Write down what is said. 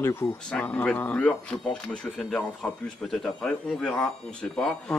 Du coup. 5 nouvelles couleurs. Je pense que Monsieur Fender en fera plus peut-être après. On verra, on ne sait pas.